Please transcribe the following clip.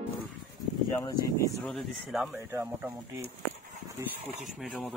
যে আমরা যে বীজ রোদে দিছিলাম এটা মোটামুটি 20-25 মিনিটের মতো।